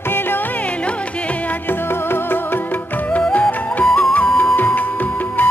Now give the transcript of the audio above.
এলো এলো যে আজ দোল।